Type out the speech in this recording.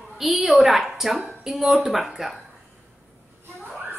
ഈ ഒരു അറ്റം ഇങ്ങോട്ട് മടക്കുക.